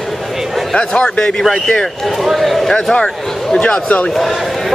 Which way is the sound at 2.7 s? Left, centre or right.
Left.